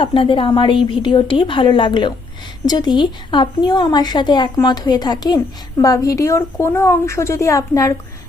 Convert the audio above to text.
আপনাদের আমার এই ভিডিওটি ভালো লাগলো। যদি আপনিও আমার সাথে একমত হয়ে থাকেন বা ভিডিওর কোনো অংশ যদি আপনার